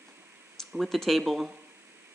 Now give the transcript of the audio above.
With the table.